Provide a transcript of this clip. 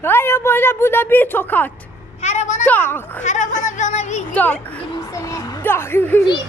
Hayır, bana bu da bir tokat. Her bana Tak. Her bana bir Tak. gülümseme. Tak.